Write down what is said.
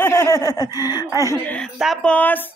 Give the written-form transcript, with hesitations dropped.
Tapos,